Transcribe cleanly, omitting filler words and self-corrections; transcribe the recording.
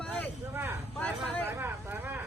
ไป ไป ไป มา ซ้ายมา